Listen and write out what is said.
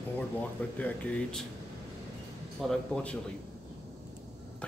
Boardwalk for decades, but unfortunately, the